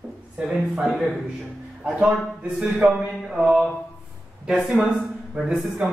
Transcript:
75 revolution. I thought this will come in decimals, but this is coming.